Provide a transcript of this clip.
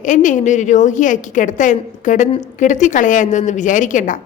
എന്നെ ഇങ്ങനെ ഒരു രോഗിയാക്കി കിടത്തിക്കളയാ എന്നൊന്നും വിചാരിക്കണ്ട.